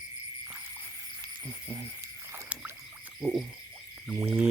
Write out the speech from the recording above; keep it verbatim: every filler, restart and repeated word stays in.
โอ้โห นี่